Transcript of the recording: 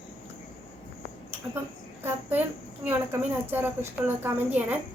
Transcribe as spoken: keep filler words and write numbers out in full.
അപ്പം കപ്പയും ഈ ഉണക്കമീൻ അച്ചാറൊക്കെ ഇഷ്ടമുള്ള കമൻറ്റ് ചെയ്യണേ.